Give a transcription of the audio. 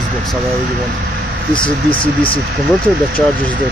Box, however you want. This is a DC-DC converter that charges the